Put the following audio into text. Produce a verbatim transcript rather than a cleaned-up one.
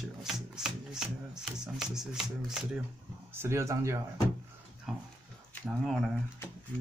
九、十、十一、十二、十三、十四、十五、十六，十六张就好了。好，然后呢？